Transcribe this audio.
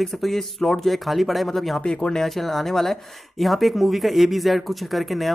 देख सकते हो ये स्लॉट जो है खाली पड़ा है, मतलब यहाँ पे एक और नया चैनल आने वाला है। यहाँ पे एक मूवी का ABZ कुछ करके नया।